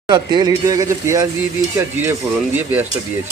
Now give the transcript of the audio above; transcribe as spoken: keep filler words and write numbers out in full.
তেল হিট হয়ে গেছে, পেঁয়াজ দিয়ে দিয়েছি আর জিরে ফোড়ন দিয়ে পেঁয়াজটা দিয়েছি।